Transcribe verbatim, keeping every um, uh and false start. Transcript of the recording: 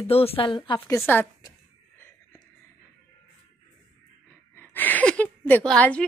दो साल आपके साथ। देखो आज भी।